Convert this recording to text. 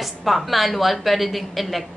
Pump. Manual, pwede ding electric.